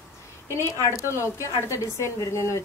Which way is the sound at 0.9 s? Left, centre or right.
Left.